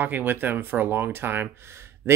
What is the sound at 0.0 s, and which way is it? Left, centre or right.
Speech, right.